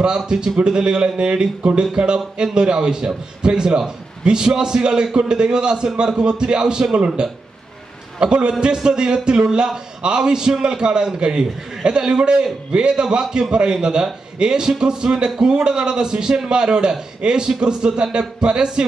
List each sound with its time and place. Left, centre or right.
0.0 s a man's voice: right